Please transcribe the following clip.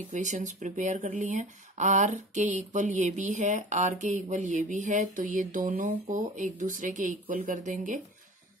Equations prepare कर ली हैं। Are के इक्वल ये भी है, आर के इक्वल ये भी है, तो ये दोनों को एक दूसरे के इक्वल कर देंगे।